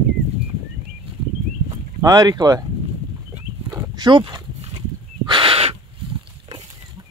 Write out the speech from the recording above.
A rychle. Šup.